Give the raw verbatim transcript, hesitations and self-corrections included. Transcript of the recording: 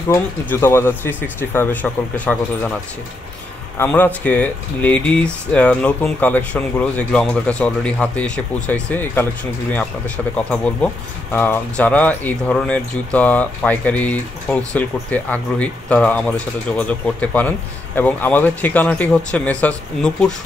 জুতা বাজার three sixty ফাইভে সকলকে স্বাগত জানাচ্ছি। আমরা আজকে লেডিস নতুন কালেকশনগুলো, যেগুলো আমাদের কাছে অলরেডি হাতে এসে পৌঁছাইছে, এই কালেকশনগুলো নিয়ে আপনাদের সাথে কথা বলবো। যারা এই ধরনের জুতা পাইকারি হোলসেল করতে আগ্রহী তারা আমাদের সাথে যোগাযোগ করতে পারেন এবং আমাদের ঠিকানাটি হচ্ছে মেসার্স নুপুর।